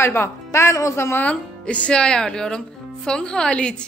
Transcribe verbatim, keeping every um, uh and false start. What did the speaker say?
Galiba. Ben o zaman ışığı ayarlıyorum. Son hali için.